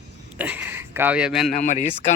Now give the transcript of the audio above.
કાવ્યાબેન અમારે હિસકા.